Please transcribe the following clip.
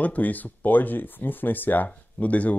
Quanto isso pode influenciar no desenvolvimento.